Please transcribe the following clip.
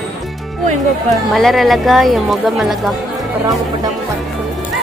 மலர் அழகா என் முகம் அழகா பொறாமப்படாம பார்த்து.